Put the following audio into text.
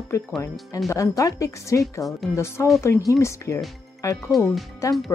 Capricorn and the Antarctic Circle in the Southern Hemisphere are called temperate.